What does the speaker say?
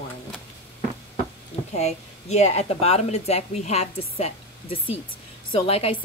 Okay, yeah, at the bottom of the deck we have deceit. So like I said,